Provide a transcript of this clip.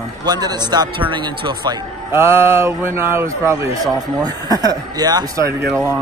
When did it stop turning into a fight? When I was probably a sophomore. Yeah? We started to get along.